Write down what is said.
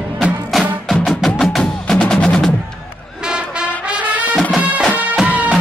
(no speech)